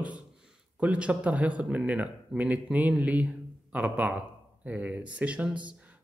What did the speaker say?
كل chapter هياخد مننا من 2 ل 4 sessions.